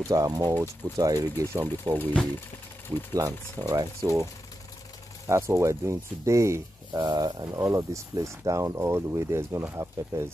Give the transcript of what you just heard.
Put our mulch, put our irrigation before we plant. All right, so that's what we're doing today. And all of this place down all the way there is going to have peppers.